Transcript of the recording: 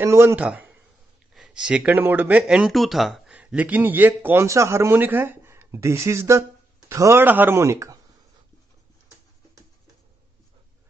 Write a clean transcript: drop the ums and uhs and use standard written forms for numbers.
N1 था, second mode में N2 था, लेकिन ये कौन सा हार्मोनिक है? This is the third harmonic.